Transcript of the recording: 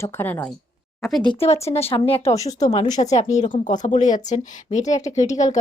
বৈঠকখানা নয়। আপনি দেখতে পাচ্ছেন না সামনে একটা অসুস্থ মানুষ আছে, আপনি এরকম কথা বলে যাচ্ছেন? মেয়েটার একটা ক্রিটিক্যাল।